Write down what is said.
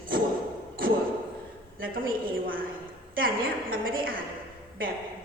ขวขวแล้วก็มี ay แต่อันเนี้ยมันไม่ได้อ่านแบบ